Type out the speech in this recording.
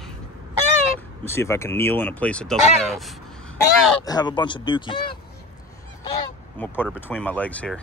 Let me see if I can kneel in a place that doesn't have a bunch of dookie. I'm gonna put her between my legs here.